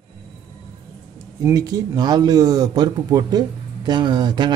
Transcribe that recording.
இன்றைக்கி 4 பருப்பு போட்டு தேங்காய்.